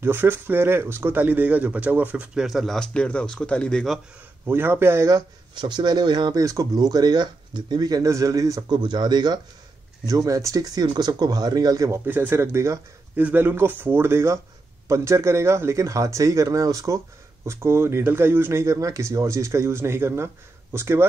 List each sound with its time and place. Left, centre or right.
0.0 s speech: right; by 3.8 s centre
4.5 s speech: right
5.5 s speech: right
6.3 s speech: right
10.0 s speech: right
12.1 s speech: right
12.4 s speech: right
13.1 s speech: right